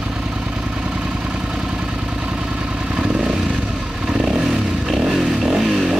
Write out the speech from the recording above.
(no speech)